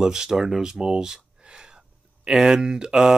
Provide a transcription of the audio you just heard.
Love star-nosed moles. And